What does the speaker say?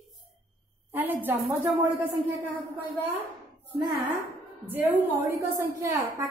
ତାହେଲେ ଯମଜ ମୌଳିକ ସଂଖ୍ୟା କାହାକୁ କହିବା ନା, ଯେଉଁ ମୌଳିକ ସଂଖ୍ୟା।